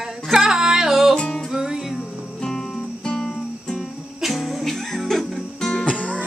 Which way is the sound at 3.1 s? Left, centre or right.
Centre.